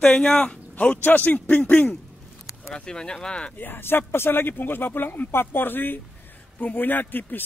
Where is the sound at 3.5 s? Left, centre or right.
Left.